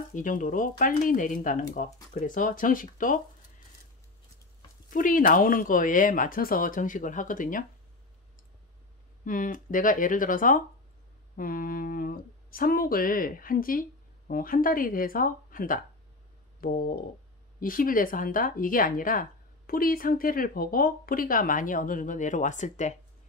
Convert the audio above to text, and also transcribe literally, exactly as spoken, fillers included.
이 정도로 빨리 내린다는 거. 그래서 정식도 뿌리 나오는 거에 맞춰서 정식을 하거든요. 음, 내가 예를 들어서 음, 삽목을 한지 어, 한 달이 돼서 한다, 뭐 이십 일 돼서 한다, 이게 아니라 뿌리 상태를 보고 뿌리가 많이 어느 정도 내려왔을 때.